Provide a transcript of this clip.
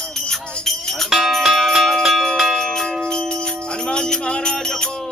हनुमान जी महाराज को।